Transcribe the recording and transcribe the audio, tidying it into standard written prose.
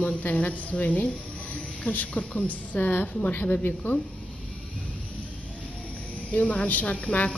كومونتيرات زوينين. كنشكركم بزاف ومرحبا بكم. اليوم غنشارك معكم.